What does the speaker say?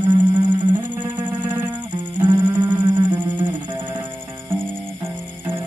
(no speech)